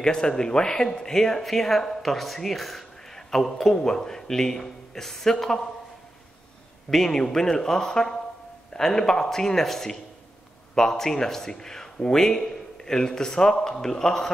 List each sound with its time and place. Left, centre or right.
0.0 s a man's voice: centre
6.9 s a man's voice: centre